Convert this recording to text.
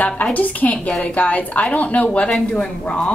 I just can't get it, guys. I don't know what I'm doing wrong.